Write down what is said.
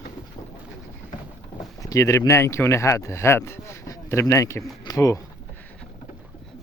Такі дрібненькі вони гет, гет. Дрібненькі. Фу.